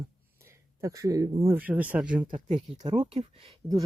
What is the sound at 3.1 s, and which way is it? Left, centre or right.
Speech, right.